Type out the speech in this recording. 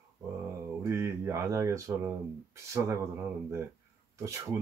우리 이 안양에서는 비싸다고들 하는데 또 좋은.